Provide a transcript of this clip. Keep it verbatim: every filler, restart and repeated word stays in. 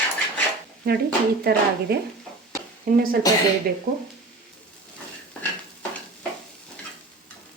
ನೋಡಿ, ಈ ಥರ ಆಗಿದೆ. ಇನ್ನೂ ಸ್ವಲ್ಪ ಬೇಯಬೇಕು.